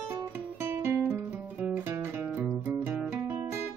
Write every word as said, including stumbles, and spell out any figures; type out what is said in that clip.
(no speech)